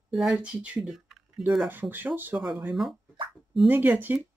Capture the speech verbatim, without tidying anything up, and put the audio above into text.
L'altitude de la fonction sera vraiment négative.